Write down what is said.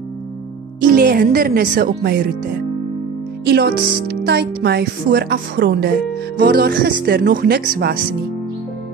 U lê hindernisse op my roete. U laat stuit my voor afgronde waar daar gister nog niks was nie.